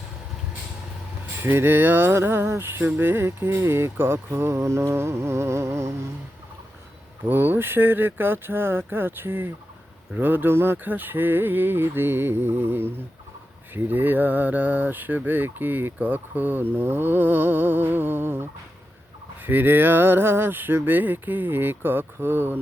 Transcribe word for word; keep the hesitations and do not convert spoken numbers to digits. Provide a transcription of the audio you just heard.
ফিরে আর আসবে কি কখনো? পৌষের কাছাকাছি রোদ মাখা সেই দিন ফিরে আর আসবে কি কখনো? ফিরে আর আসবে কি কখনো?